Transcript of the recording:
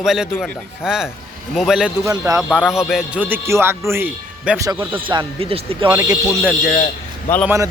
মোবাইলের দোকানটা, হ্যাঁ, মোবাইলের দোকানটা বাড়া হবে। যদি কেউ আগ্রহী ব্যবসা করতে চান, বিদেশ থেকে অনেকে ফোন দেন যে ভালো মানের।